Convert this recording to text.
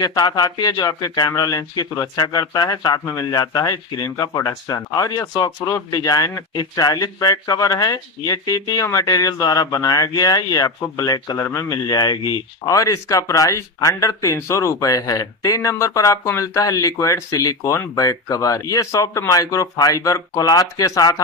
के साथ आती है जो आपके कैमरा लेंस की सुरक्षा करता है। साथ में मिल जाता है स्क्रीन का प्रोटेक्शन। और ये shock proof design stylish back cover है। ये TPU material द्वारा बनाया गया है। ये आपको ब्लैक कलर में मिल जाएगी और इसका प्राइस अंडर 300 रुपए है। 3 नंबर पर आपको मिलता है liquid silicone back cover. ये soft micro fibre cloth के साथ।